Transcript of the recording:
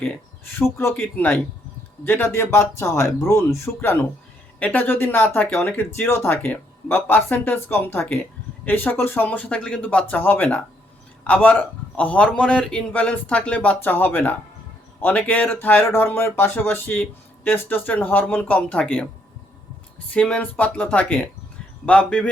শুক্রকীট নাই, যেটা দিয়ে বাচ্চা হয়, ভ্রূণ, শুক্রাণু, এটা যদি না থাকে, অনেকের জিরো থাকে বা পার্সেন্টেজ কম থাকে, এই সকল সমস্যা থাকলে কিন্তু বাচ্চা হবে না। আবার হরমোনের ইনব্যালেন্স থাকলে বাচ্চা হবে না। অনেকের থাইরয়েড হরমোনের পাশাপাশি টেস্টোস্টেরন হরমোন কম থাকে, সিমেন্স পাতলা থাকে বা বিভিন্ন।